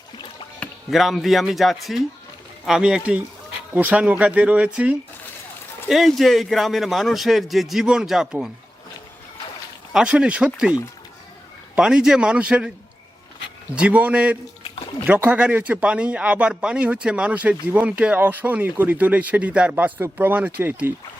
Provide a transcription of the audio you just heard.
গ্রাম দিয়ে আমি যাচ্ছি। আমি একটি কোষা নৌকাতে রয়েছি। এই যে এই গ্রামের মানুষের যে জীবনযাপন, আসলে সত্যি পানি যে মানুষের জীবনের রক্ষাকারী হচ্ছে পানি, আবার পানি হচ্ছে মানুষের জীবনকে অসহনীয় করে তোলে, সেটি তার বাস্তব প্রমাণ হচ্ছে এটি।